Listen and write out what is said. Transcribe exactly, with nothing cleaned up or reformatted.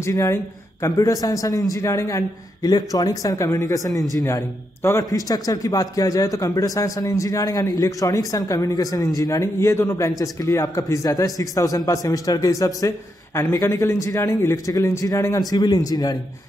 Engineering, Computer Science and Engineering and Electronics and Communication Engineering। तो अगर fees structure की बात किया जाए तो Computer Science and Engineering and Electronics and Communication Engineering, ये दोनों ब्रांचेस के लिए आपका फीस जाता है सिक्स थाउजेंड पर सेमेस्टर के हिसाब से and Mechanical Engineering, Electrical Engineering and Civil Engineering।